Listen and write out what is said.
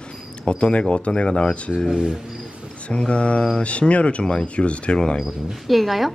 어떤 애가 어떤 애가 나올지 생각 심혈을 좀 많이 기울여서 데려온 아이거든요. 얘가요?